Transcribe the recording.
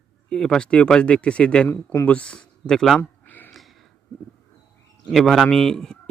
এপাশ দিয়ে ওপাশ দেখতেছি, দেন গম্বুজ দেখলাম। এবার আমি।